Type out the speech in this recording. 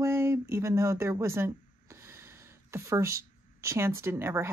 Even though there wasn't, the first chance didn't ever